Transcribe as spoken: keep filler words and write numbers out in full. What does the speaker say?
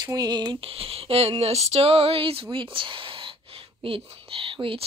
Between and the stories we t- we we.